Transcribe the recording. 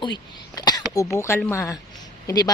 Uy, ubo, kalma. Hindi ba?